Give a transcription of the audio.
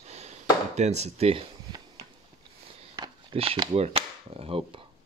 Intensity. This should work, I hope.